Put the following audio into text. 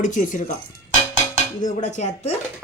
பொடிச்சு வச்சுருக்கோம். இது கூட சேர்த்து.